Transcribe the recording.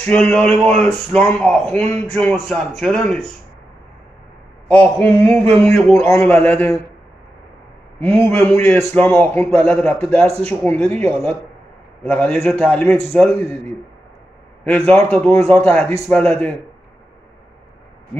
مشکل داره با اسلام؟ آخوند که مسلمان چرا نیست؟ آخوند مو به موی قرآن بلده، مو به موی اسلام آخوند بلده، رفته درسشو خونده دیگه. حالا بالاخره یه جا تعلیم این چیزا رو دیده دیگه. 1000 تا 2000 تا حدیث بلده.